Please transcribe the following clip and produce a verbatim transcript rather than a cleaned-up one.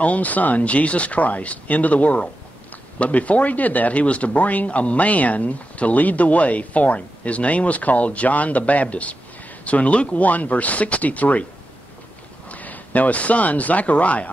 Own Son, Jesus Christ, into the world. But before he did that, he was to bring a man to lead the way for him. His name was called John the Baptist. So in Luke one, verse sixty-three, now his son, Zechariah,